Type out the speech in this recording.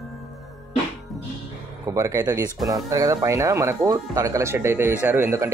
కొబ్బరికాయ అయితే తీసుకున్నాను కదా. పైన మనకు తడకల షెడ్ అయితే వేశారు, ఎందుకంటే.